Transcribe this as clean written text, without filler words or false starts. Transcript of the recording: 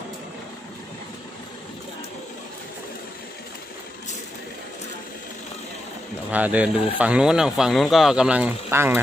เดี๋ยวพาเดินดูฝั่งนู้นนะฝั่งนู้นก็กำลังตั้งนะ